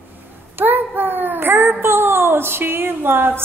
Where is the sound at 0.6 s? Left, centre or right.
Right.